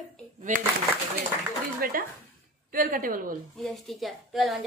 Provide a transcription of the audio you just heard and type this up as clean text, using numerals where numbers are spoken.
Very good, very good. Please बेटा, 12 का table बोलो। Yes teacher. 12 1।